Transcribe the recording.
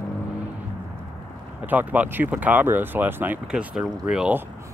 I talked about chupacabras last night because they're real.